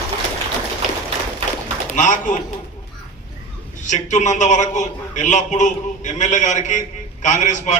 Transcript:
నాకు శక్తి ఉన్నంత వరకు ఎల్లప్పుడూ ఎమ్మెల్యే గారికి, కాంగ్రెస్ పార్టీ.